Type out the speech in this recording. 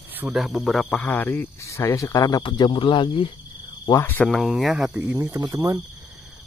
Sudah beberapa hari saya sekarang dapat jamur lagi. Wah, senangnya hati ini teman-teman.